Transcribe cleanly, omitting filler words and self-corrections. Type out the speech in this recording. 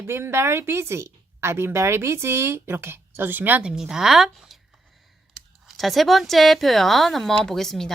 Been very busy. I've been very busy. 이렇게 써주시면 됩니다. 자, 세 번째 표현 한번 보겠습니다.